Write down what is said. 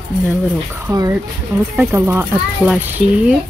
And the little cart. It looks like a lot of plushies.